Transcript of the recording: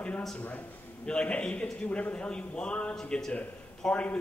Awesome, right? You're like, hey, you get to do whatever the hell you want. You get to party with